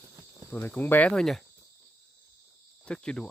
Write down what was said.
Tổ này cũng bé thôi nhỉ. Chắc chưa đủ.